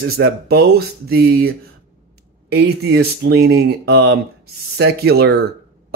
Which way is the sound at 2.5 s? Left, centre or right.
Right.